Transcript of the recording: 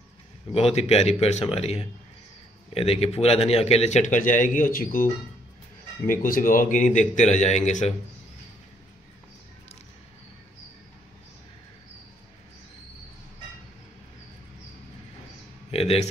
बहुत ही प्यारी पेट्स हमारी है। ये देखिए पूरा धनिया अकेले चट कर जाएगी और चीकू मिकू से और गिनी देखते रह जाएंगे सब। ये देख।